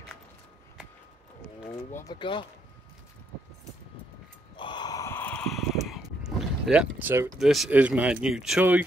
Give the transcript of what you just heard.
Oh, what have I got? Yeah, so this is my new toy.